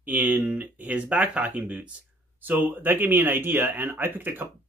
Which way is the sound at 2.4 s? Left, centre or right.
Right.